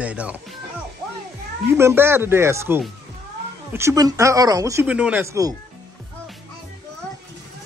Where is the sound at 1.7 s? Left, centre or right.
Centre.